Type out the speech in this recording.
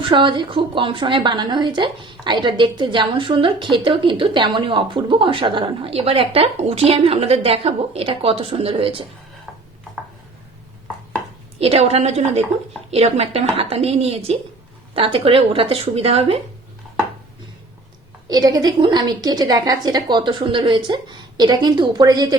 সহজে খুব কম সময়ে বানানো হয়ে যায়, আর এটা দেখতে যেমন সুন্দর খেতেও কিন্তু তেমনই অপূর্ব অসাধারণ হয়। এবার একটা উঠিয়ে আমি আপনাদের দেখাবো এটা কত সুন্দর হয়েছে। এটা ওঠানোর জন্য দেখুন এরকম একটা আমি হাতা নিয়ে নিয়েছি, তাতে করে ওঠাতে সুবিধা হবে। এটাকে দেখুন আমি কেটে দেখাচ্ছি এটা কত সুন্দর হয়েছে। এটা কিন্তু উপরে যেহেতু